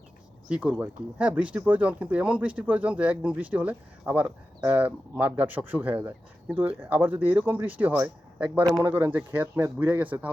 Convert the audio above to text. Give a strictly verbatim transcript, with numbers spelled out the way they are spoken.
কী করবো আর কি। হ্যাঁ, বৃষ্টির প্রয়োজন, কিন্তু এমন বৃষ্টির প্রয়োজন যে একদিন বৃষ্টি হলে আবার মাঠঘাট সব শুকিয়ে যায়। কিন্তু আবার যদি এরকম বৃষ্টি হয় একবারে মনে করেন যে ক্ষেত মেত বুড়ে গেছে, তাহলে।